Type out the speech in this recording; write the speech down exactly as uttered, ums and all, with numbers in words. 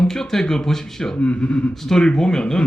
돈키호테 그 보십시오. 음. 스토리를 보면은.